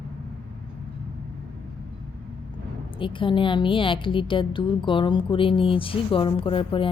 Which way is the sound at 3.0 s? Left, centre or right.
Centre.